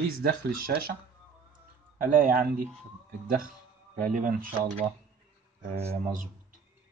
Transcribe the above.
أقيس دخل الشاشة، هلاقي عندي الدخل غالبا إن شاء الله مظبوط.